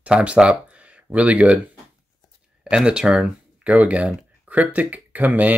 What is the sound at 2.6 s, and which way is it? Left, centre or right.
Speech, centre.